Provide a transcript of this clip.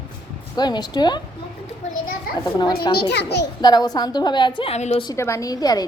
কই মিষ্টু? এতক্ষণ আমার কান হয়েছিল। দাঁড়া, ও শান্তভাবে আছে, আমি লস্যিটা বানিয়ে দিই। আর।